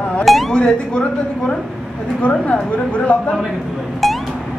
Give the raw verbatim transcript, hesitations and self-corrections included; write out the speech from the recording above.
এদিক ঘুরে, এদিক ঘুরেন তো, এদিক ঘুরেন, এদিক ঘুরেন না, ঘুরে ঘুরে লাভ দেন। কিন্তু ভাই।